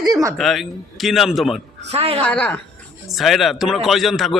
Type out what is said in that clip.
কি নাম তোমার? সায়রা। সায়রা, তোমরা কয়জন থাকো?